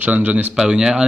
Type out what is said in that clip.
challenge'a nie spełnię, ale